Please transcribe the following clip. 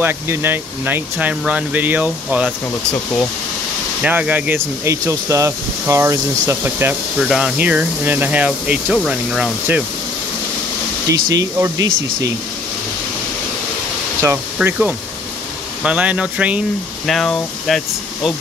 I can do nighttime run video. Oh, that's gonna look so cool. Now I gotta get some HO stuff, cars and stuff like that for down here. And then I have HO running around too. DC or DCC. So, pretty cool. My Lionel train, now that's